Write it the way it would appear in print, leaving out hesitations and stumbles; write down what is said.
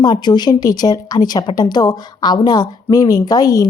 మా tuition teacher అని చెప్పటంతో, అవునా, మేము ఇంకా ఈ